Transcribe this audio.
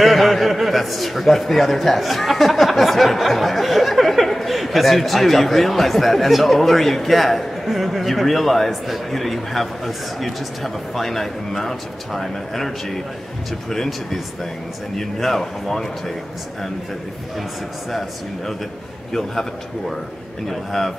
On it. That's true. That's the other test. That's a good point. Because you do, you realize that, and the older you get, you realize that you just have a finite amount of time and energy to put into these things, and you know how long it takes, and that if in success, you know that you'll have a tour and you'll have